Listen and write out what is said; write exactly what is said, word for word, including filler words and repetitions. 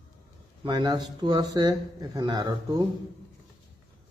Minus two আছে এখানে আরও টু।